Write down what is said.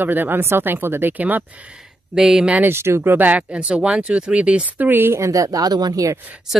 Them. I'm so thankful that they came up. They managed to grow back. And so 1, 2, 3, these three, and the other one here. So